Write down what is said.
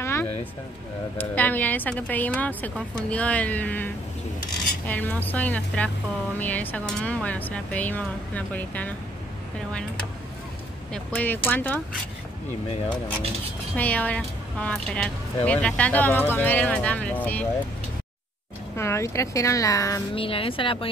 Milanesa, la milanesa que pedimos, se confundió el mozo y nos trajo milanesa común. Bueno, se la pedimos napolitana. Pero bueno, ¿después de cuánto? Y media hora, más o menos. Media hora, vamos a esperar. Mientras tanto vamos a comer el matambre, sí. Bueno, ahí trajeron la milanesa napolitana.